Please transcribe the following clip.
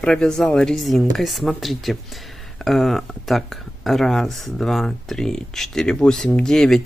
Провязала резинкой, смотрите, так, раз, два, три, четыре, 8, 9.